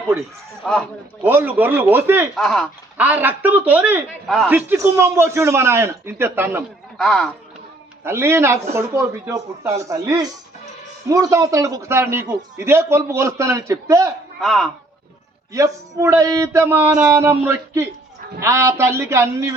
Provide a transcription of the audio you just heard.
పొడి కోళ్ళు గొర్రెలు కోసి ఆ రక్తముతోని దిష్టి కుంభం పోసిండు మా నాయన. ఇంతే తన్నం. తల్లి నాకు కొడుకో బిడ్డో పుట్టాలి తల్లి, 3 సంవత్సరాలకు ఒకసారి నీకు ఇదే కొలుపు కొలుస్తానని చెప్తే ఎప్పుడైతే మా నాన్న నొక్కి ఆ తల్లికి అన్ని.